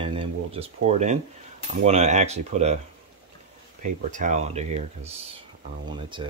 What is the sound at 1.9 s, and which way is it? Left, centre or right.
Speech, right.